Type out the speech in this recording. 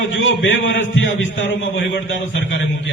જુઓ, 2 વર્ષથી આ વિસ્તારોમાં વહીવટદારો સરકારે મૂક્યા.